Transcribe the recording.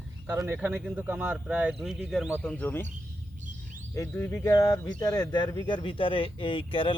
কারণ এখানে কিন্তু আমার প্রায় 2 বিঘার মতন জমি। এই 2 বিঘার ভিতরে 1.5 বিঘার ভিতরে এই